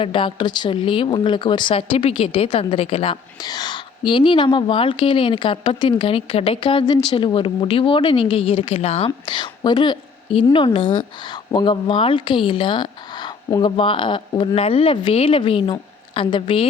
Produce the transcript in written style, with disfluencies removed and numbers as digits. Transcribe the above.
Doctor சொல்லி உங்களுக்கு ஒரு சர்டிஃபிகேட்டே தந்திருக்கலாம். இனி நம்ம வாழ்க்கையில் எனக்கு கர்ப்பத்தின் கனி கிடைக்காதுன்னு சொல்லி ஒரு முடிவோடு நீங்கள் இருக்கலாம். இன்னொன்று, உங்கள் வாழ்க்கையில் ஒரு நல்ல வேலை வேணும். அந்த